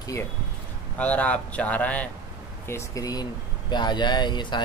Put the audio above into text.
देखिए, अगर आप चाह रहे हैं कि स्क्रीन पे आ जाए ये सारी।